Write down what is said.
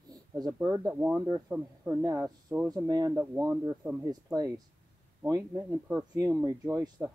As a bird that wandereth from her nest, so is a man that wandereth from his place. Ointment and perfume rejoice the